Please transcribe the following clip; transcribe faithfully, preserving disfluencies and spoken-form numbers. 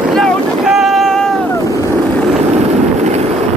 Launa ka!